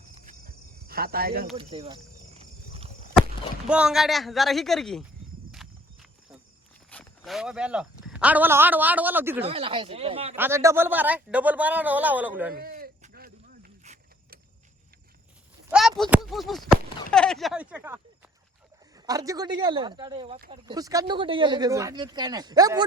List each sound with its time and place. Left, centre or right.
0.1 s cricket: right
1.5 s speech: centre
2.4 s wild animals: centre
3.7 s speech: centre
5.5 s horse: centre
6.9 s speech: centre
9.4 s speech: centre
10.3 s speech: centre
12.5 s a sound: right
15.7 s a sound: centre
17.1 s speech: centre